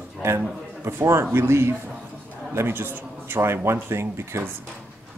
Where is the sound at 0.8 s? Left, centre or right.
Right.